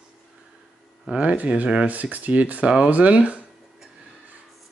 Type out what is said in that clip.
All right, here's our 68,000.